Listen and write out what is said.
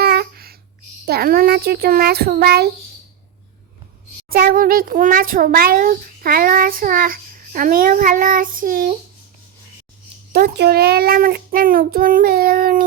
কেমন আছো তোমরা সবাই? আশা করি তোমরা সবাই ভালো আছো, আমিও ভালো আছি। তো চলে এলাম একটা নতুন ভিডিও।